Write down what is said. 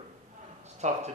It's tough to